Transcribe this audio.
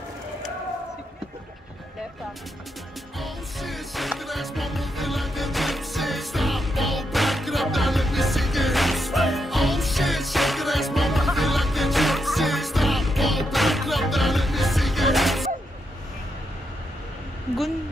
Gun.